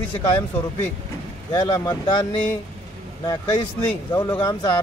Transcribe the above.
कायमस्वरूपी यायला मतदान नाही ना काहीच नाही. जाऊ लोक आमचा.